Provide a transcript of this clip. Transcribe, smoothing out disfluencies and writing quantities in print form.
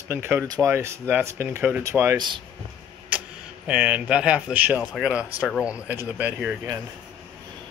Been coated twice, that's been coated twice. And that half of the shelf, I gotta start rolling the edge of the bed here again.